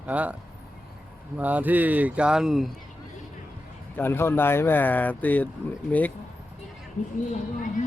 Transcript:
อะ มาที่การ เข้าในแหม่ติดมิก